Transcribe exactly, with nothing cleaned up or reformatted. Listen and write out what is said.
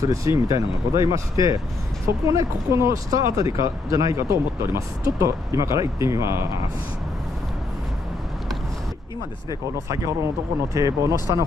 するシーンみたいなのがございまして、そこね、ここの下あたりかじゃないかと思っております。ちょっと今から行ってみます。今ですね、この先ほどのところの堤防の下の